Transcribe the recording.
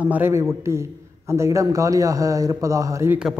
மறைவை ஒட்டி அந்த இடம் காலியாக இருப்பதாக அறிவிக்கப்பட்டது.